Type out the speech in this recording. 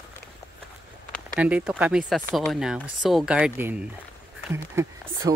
Nandito kami sa Sona, Zoo Garden. Zoo.